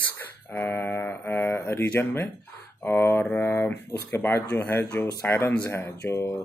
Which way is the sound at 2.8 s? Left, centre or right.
Left.